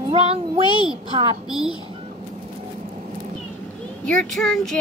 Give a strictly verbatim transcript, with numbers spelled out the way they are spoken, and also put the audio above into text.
Wrong way, Poppy. Your turn, Jay.